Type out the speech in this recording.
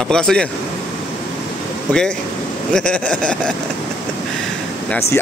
Apa rasanya? Okey. Nasi.